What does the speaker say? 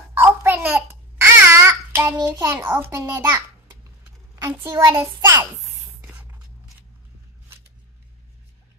Open it up, then you can open it up and see what it says.